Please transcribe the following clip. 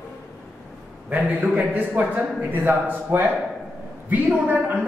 When we look at this question, it is a square. We know that under